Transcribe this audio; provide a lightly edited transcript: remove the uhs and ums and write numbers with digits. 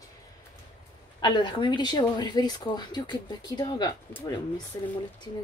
Allora, come vi dicevo, preferisco più che Becchi Doga. Dove le ho messe le molettine?